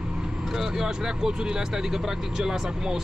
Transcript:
Că eu aș vrea colțurile astea, adică practic ce las acum o